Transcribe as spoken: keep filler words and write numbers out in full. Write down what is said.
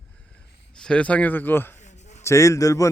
세상에서 그 제일 넓은.